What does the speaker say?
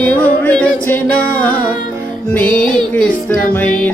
నీవు విడచిన నీకిష్టమైన.